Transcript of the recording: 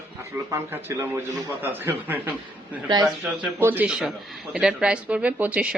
আসলে পান খাচ্ছিলাম, ওই জন্য কথা আজকে। প্রাইস 2500। এটার প্রাইস পড়বে 2500।